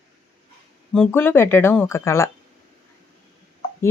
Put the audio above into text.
ముగ్గులు పెట్టడం ఒక కళ.